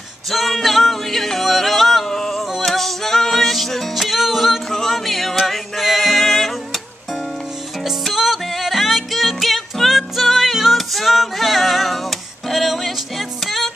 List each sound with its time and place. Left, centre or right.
0.3 s music: centre
7.8 s music: centre